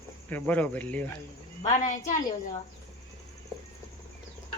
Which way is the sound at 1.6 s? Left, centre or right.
Left.